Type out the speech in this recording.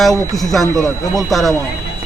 ও কিছু জানতো না, কেবল তারা মা।